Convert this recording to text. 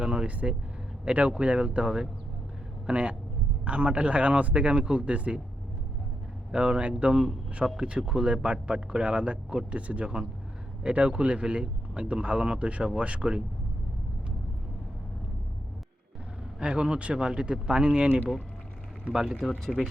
লাগানো রয়েছে, এটাও খুলে ফেলতে হবে। মানে আমারটা লাগানো আছে থেকে আমি খুলতেছি, কারণ একদম সব কিছু খুলে পাট পাট করে আলাদা করতেছি যখন, এটাও খুলে ফেলি, একদম ভালো মতো সব ওয়াশ করি। এখন হচ্ছে বালতিতে পানি নিয়ে নিব। বালতিতে হচ্ছে বেশি।